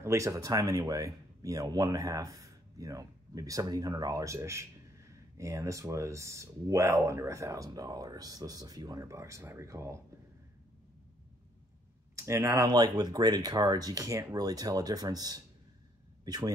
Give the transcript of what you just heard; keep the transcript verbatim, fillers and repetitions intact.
At least at the time anyway, you know, one and a half, you know, maybe seventeen hundred dollars ish. And this was well under a thousand dollars. This was a few hundred bucks, if I recall. And not unlike with graded cards, you can't really tell a difference between